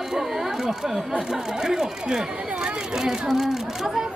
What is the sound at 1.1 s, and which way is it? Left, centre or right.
Speech, centre.